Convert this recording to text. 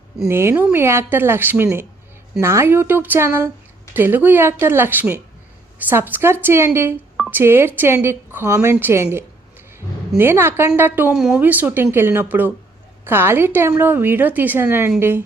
నేను మీ యాక్టర్ లక్ష్మిని. నా YouTube channel Telugu actor Lakshmi subscribe చేయండి, షేర్ చేయండి, కామెంట్ చేయండి. నేను అఖండ 2 మూవీ షూటింగ్కి వెళ్ళినప్పుడు ఖాళీ టైంలో వీడియో తీసానండి.